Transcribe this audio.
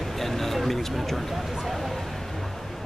And the meeting's been adjourned.